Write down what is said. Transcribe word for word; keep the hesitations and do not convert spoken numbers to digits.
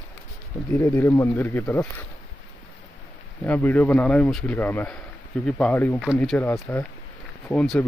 धीरे धीरे मंदिर की तरफ। यहाँ वीडियो बनाना भी मुश्किल काम है क्योंकि पहाड़ी ऊपर नीचे रास्ता है, फ़ोन से।